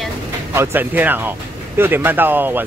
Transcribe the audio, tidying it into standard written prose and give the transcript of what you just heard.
哦，整天啊，哦，6点半到晚。